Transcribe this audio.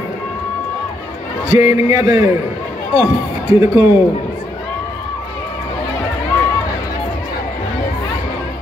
Jane Ngethe off to the cones.